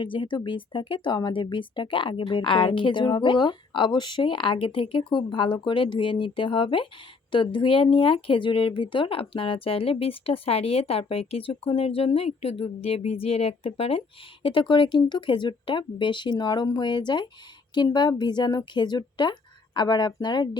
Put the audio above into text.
যেহেতু বীজ থাকে, তো আমাদের বীজটাকে আগে বের করে নিতে হবে। খেজুরগুলো অবশ্যই আগে থেকে খুব ভালো করে ধুয়ে নিতে হবে। তো ধুয়ে নেওয়া খেজুরের ভিতর আপনারা চাইলে বীজটা ছাড়িয়ে তারপরে কিছুক্ষণের জন্য একটু দুধ দিয়ে ভিজিয়ে রাখতে পারেন। এতে করে কিন্তু খেজুরটা বেশি নরম হয়ে যায়, কিংবা ভিজানো খেজুরটা আবার আপনারা।